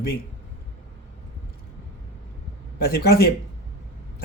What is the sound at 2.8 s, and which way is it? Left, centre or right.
Speech, left.